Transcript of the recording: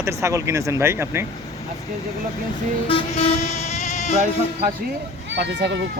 ছাগল কিনেছেন ভাই আপনি? আজকে যেগুলো কিনছি প্রায় সব খাসি, পাটি ছাগল খুব।